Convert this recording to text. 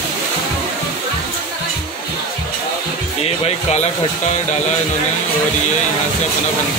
ये भाई काला खट्टा डाला है इन्होंने और ये यहाँ से अपना बन।